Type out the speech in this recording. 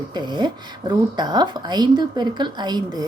Root of 5 பெருக்கல் 5.